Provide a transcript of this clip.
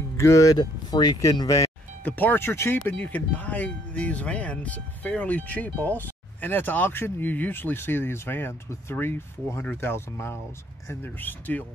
Good freaking van. The parts are cheap, and you can buy these vans fairly cheap also. And at the auction, you usually see these vans with 300,000-400,000 miles, and they're still